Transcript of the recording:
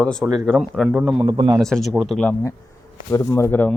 சொல்லியிருக்கிறோம். 2 1 3 பொண்ணு அனுசரித்து கொடுத்துக்கலாமுங்க. விருப்பம் இருக்கிறவங்க.